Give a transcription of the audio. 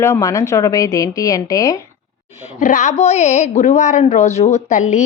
మనం చూడబోయేది ఏంటి అంటే, రాబోయే గురువారం రోజు తల్లి.